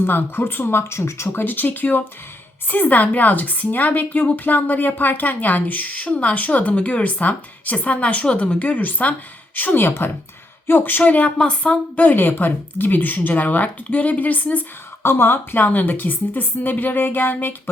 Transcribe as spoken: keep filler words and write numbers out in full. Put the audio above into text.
Kurtulmak çünkü çok acı çekiyor. Sizden birazcık sinyal bekliyor bu planları yaparken, yani şundan şu adımı görürsem, işte senden şu adımı görürsem şunu yaparım. Yok şöyle yapmazsan böyle yaparım gibi düşünceler olarak görebilirsiniz. Ama planlarında kesinlikle sizinle bir araya gelmek,